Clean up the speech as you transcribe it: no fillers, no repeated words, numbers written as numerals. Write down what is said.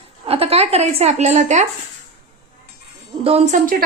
आता काय करायचं आपल्याला, त्यात 2 चमचे.